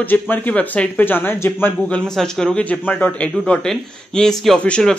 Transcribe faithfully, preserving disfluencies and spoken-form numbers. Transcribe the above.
जिपमर की वेबसाइट पे जाना है, जिपमर गूगल में सर्च करोगे, JIPMER dot edu dot in, ये इसकी ऑफिशियल।